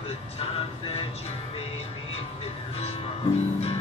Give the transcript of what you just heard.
The times that you made me feel small.